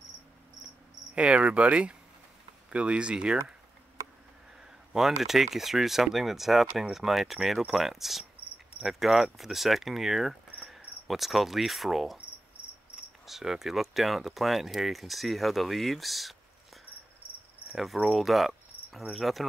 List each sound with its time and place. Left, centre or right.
1.1 s speech: right
4.9 s speech: centre
10.6 s cricket: centre
13.2 s speech: centre
18.0 s cricket: centre
19.1 s speech: centre